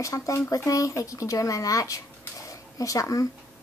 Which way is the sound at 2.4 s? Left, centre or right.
Left.